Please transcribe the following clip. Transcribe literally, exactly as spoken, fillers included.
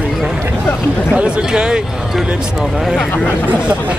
Alles okay? Du lebst noch, ne?